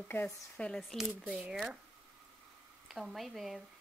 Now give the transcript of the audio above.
Lucas fell asleep there on my bed.